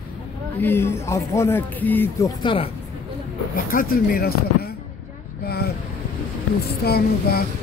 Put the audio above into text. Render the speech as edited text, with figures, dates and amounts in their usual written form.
این افغان که دختره به قتل میرسانه و دوستان و.